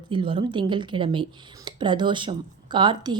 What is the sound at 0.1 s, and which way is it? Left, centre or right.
Speech, right.